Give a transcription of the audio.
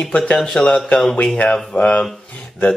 Potential outcome, we have that